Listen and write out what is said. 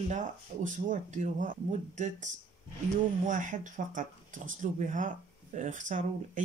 أسبوع ديروها مدة يوم واحد فقط، تغسلوا بها. اختاروا.